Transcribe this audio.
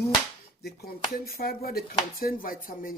They contain fiber, they contain vitamin.